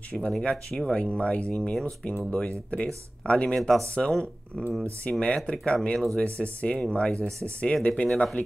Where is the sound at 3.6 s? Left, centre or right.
Centre.